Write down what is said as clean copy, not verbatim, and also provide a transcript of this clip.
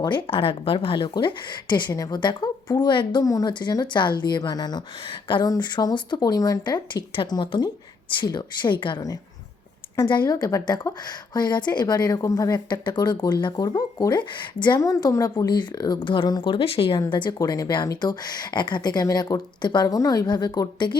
পরে আর একবার ভালো করে ঠেসে নেব। দেখো পুরো একদম মনে হচ্ছে যেন চাল দিয়ে বানানো, কারণ সমস্ত পরিমাণটা ঠিকঠাক মতনই ছিল সেই কারণে। যাই হোক, এবার দেখো হয়ে গেছে। এবার এরকমভাবে একটা একটা করে গোল্লা করব, করে যেমন তোমরা পুলির ধরন করবে সেই আন্দাজে করে নেবে। আমি তো এক হাতে ক্যামেরা করতে পারবো না ওইভাবে করতে গিয়ে।